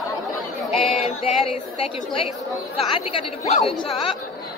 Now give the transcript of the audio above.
And that is second place. So I think I did a pretty good job.